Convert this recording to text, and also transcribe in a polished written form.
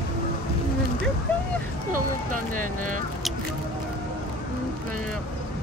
絶対と思ったんだよね。本当に。